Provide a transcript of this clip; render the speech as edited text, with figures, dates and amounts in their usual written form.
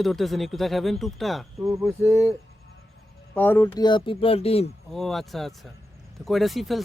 ধরতেছেন একটু দেখাবেন টুপটা? তো বলছে পাউরুটি আর পিঁপড়ার ডিম। ও আচ্ছা আচ্ছা, তো কয়টা ছিপ?